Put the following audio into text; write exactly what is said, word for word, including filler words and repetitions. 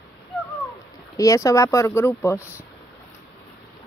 Y eso va por grupos.